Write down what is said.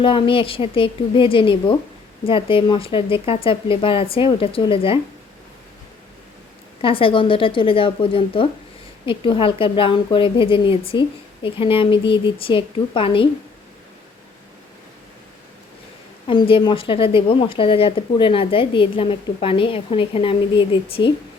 আমি একসাথে একটু ভেজে নেব, যাতে মশলার যে কাঁচা ফ্লেভার আছে ওটা চলে যায়। কাঁচা গন্ধটা চলে যাওয়া পর্যন্ত একটু হালকা ব্রাউন করে ভেজে নিয়েছি। এখানে আমি দিয়ে দিচ্ছি একটু পানি। আমি যে মশলাটা দেব মশলাটা যাতে পুড়ে না যায় দিয়ে দিলাম একটু পানি। এখন এখানে আমি দিয়ে দিচ্ছি।